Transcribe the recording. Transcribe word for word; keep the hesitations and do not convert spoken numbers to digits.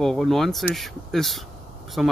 Euro neunzig ist, ich sag mal,